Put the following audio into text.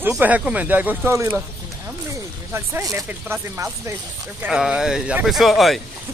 Super recomendei. Gostou, Lila? Amei. Eu já disse a ele, é pra ele trazer mais vezes. Eu quero. Ai, já pensou, olha.